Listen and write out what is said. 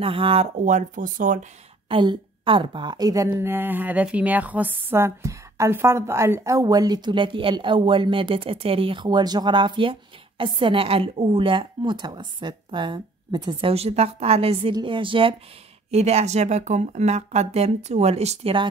النهار والفصول الأربعة. إذا هذا فيما يخص الفرض الأول للثلاثي الأول مادة التاريخ والجغرافيا السنة الأولى متوسط. ما تنسوش الضغط على زر الإعجاب إذا أعجبكم ما قدمت والاشتراك.